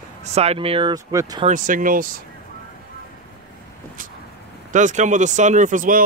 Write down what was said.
Side mirrors with turn signals. Does come with a sunroof as well.